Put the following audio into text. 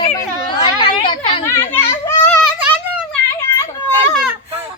কান্দা কান্দে।